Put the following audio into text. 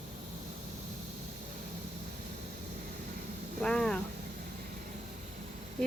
Wow.